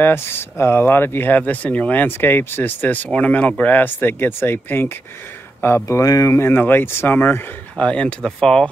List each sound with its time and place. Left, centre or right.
0.0 s speech: left
6.0 s speech: left
6.3 s speech: left
7.8 s speech: centre